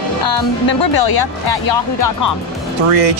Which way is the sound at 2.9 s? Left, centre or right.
Right.